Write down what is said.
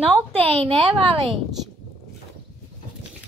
Não tem, né, Valente?